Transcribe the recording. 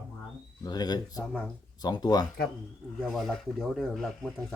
แล้วทีนี้ก็ สามหาง สองตัว ครับ อย่าว่าหลักตัวเดียวเด้อหลักหมดทั้ง